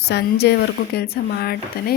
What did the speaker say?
ಸಂಜೆವರೆಗೂ ಕೆಲಸ ಮಾಡ್ತಾನೆ.